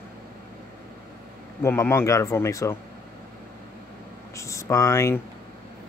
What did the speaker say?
Well, my mom got it for me, so. Just spine.